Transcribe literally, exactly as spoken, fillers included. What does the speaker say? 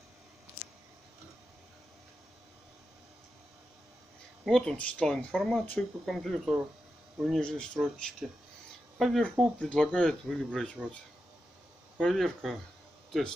Вот он читал информацию по компьютеру в нижней строчке. А вверху предлагает выбрать вот проверка тест.